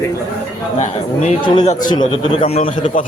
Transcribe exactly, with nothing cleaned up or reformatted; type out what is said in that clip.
না, উনি চলে যাচ্ছিল, যতটুকু আমরা ওনার সাথে কথা।